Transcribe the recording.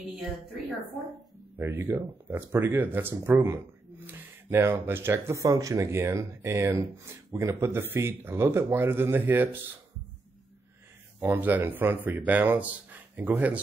Maybe a 3 or a 4. There you go. That's pretty good. That's improvement. Now, let's check the function again, and we're going to put the feet a little bit wider than the hips, arms out in front for your balance, and go ahead and